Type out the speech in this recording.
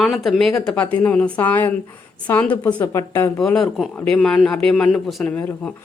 மேகத்தை பார்த்தீங்கன்னா ஒன்று சாந்து பூசப்பட்ட போல் இருக்கும். அப்படியே மண் பூசின மாதிரி இருக்கும்.